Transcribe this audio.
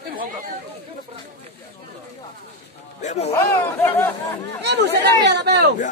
Ibu saya.